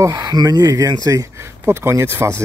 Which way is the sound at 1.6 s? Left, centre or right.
Right.